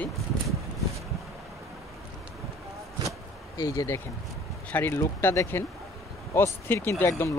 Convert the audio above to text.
এই যে দেখেন শাড়ির লুকটা দেখেন, অস্থির কিন্তু একদম।